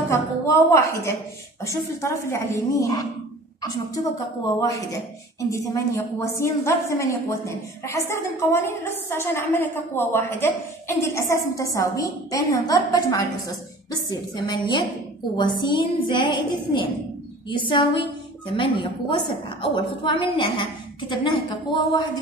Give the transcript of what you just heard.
كقوة واحدة. بشوف الطرف اللي على اليمين مش مكتوبة كقوة واحدة، عندي 8 قوة س ضرب 8 قوة 2، راح استخدم قوانين الأسس عشان أعملها كقوة واحدة. عندي الأساس متساوي بينها ضرب، بجمع الأسس بتصير 8 قوة س زائد 2 يساوي 8 قوة 7. أول خطوة عملناها كتبناها كقوة واحدة.